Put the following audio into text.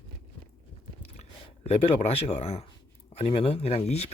레벨업을 하시거나 아니면은 그냥 20.